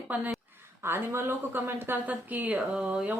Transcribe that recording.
पण आणि मग लोक कमेंट करतात की.